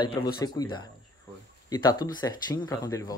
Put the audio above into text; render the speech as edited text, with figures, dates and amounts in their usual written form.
Pra você cuidar. Foi. E tá tudo certinho pra quando ele voltar?